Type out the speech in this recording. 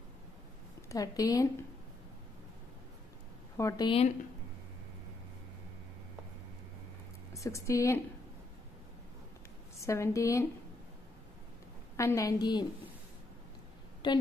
13, 14, 16, 17 and 19.